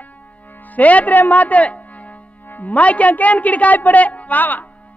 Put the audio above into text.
सेत रे माथे माइक्यां केन किड़काई पड़े। वाह, वाह।